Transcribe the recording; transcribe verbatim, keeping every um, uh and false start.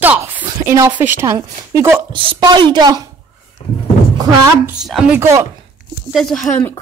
Stuff in our fish tank. We got spider crabs and we got, there's a hermit.